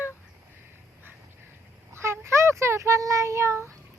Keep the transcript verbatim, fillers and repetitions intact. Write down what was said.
ขวัญข้าวเกิดวันลายอ.